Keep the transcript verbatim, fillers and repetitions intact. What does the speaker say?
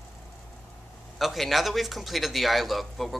Okay, now that we've completed the eye look, what we're